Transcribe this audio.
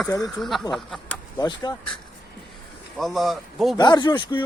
Sen hiç unutma. Başka? Vallahi bol bol Ver coşkuyu.